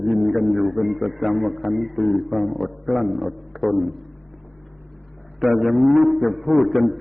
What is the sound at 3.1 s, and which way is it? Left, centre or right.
Speech, centre.